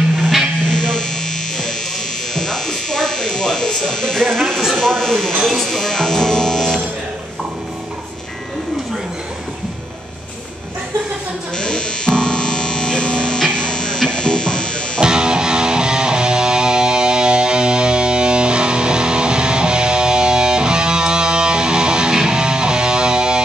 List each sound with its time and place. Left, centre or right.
0.7 s electric shaver: left
2.3 s electric shaver: centre
4.7 s speech: centre
5.7 s music: centre
11.5 s music: left
15.0 s music: right